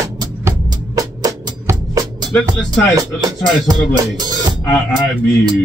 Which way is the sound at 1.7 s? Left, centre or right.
Right.